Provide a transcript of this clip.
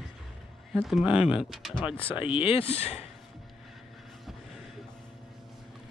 At the moment, I'd say yes.